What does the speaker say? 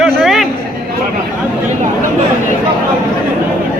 Naveen.